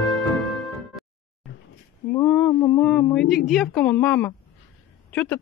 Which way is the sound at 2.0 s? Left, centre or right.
Centre.